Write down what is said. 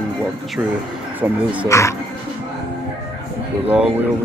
Walk the trail from the other side. Goes all the way over.